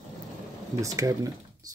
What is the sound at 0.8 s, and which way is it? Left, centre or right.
Speech, right.